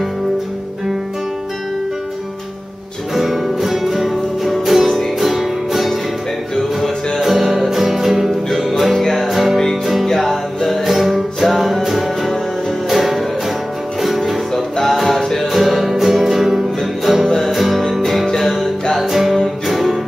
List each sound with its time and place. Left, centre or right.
3.2 s music: centre
7.2 s music: centre
10.9 s music: centre
14.5 s music: centre
15.4 s music: centre